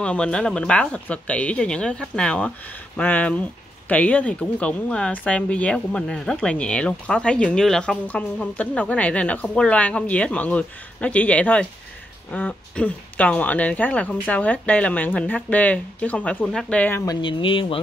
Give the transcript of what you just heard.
Mà mình nói là mình báo thật là kỹ cho những cái khách nào á mà kỹ thì cũng cũng xem video của mình là rất là nhẹ luôn, khó thấy, dường như là không không không tính đâu. Cái này là nó không có loang không gì hết mọi người, nó chỉ vậy thôi. Còn mọi nền khác là không sao hết. Đây là màn hình HD chứ không phải Full HD ha, mình nhìn nghiêng vẫn.